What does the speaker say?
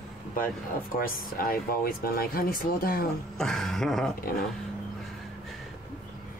But of course, I've always been like, honey, slow down. You know.